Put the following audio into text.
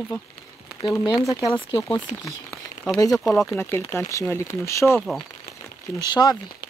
Pelo menos aquelas que eu consegui. Talvez eu coloque naquele cantinho ali que não chova, ó, que não chove.